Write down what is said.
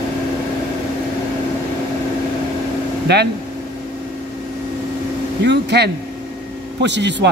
Then you can push this one.